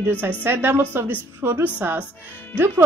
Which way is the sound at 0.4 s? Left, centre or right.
Right.